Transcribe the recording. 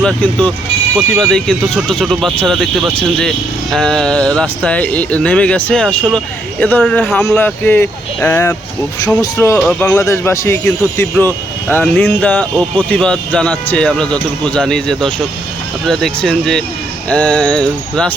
কিন্তু প্রতিবাদেই কিন্তু ছোট ছোট বাচ্চারা দেখতে পাচ্ছেন যে রাস্তায় নেমে গেছে। আসলে এ ধরনের হামলাকে সমস্ত বাংলাদেশবাসী কিন্তু তীব্র নিন্দা ও প্রতিবাদ জানাচ্ছে। আমরা যতটুকু জানি যে দর্শক আপনারা দেখছেন যে রাস্তা।